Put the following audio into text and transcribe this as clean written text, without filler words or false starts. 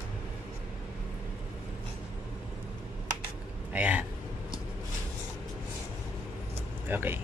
Ayan. Okay.